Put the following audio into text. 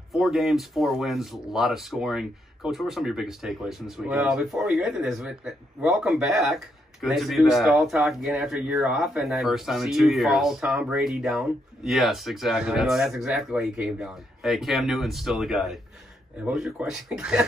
4 games, 4 wins, a lot of scoring. Coach, what were some of your biggest takeaways from this weekend? Well, before we get to this, welcome back. Good nice to be back. Stall Talk again after a year off, and I see First time in 2 years. Follow Tom Brady down. Yes, exactly. I know that's exactly why you came down. Hey, Cam Newton's still the guy. And what was your question again?